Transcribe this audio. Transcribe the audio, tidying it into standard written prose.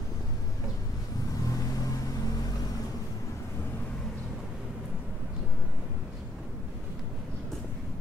(no speech)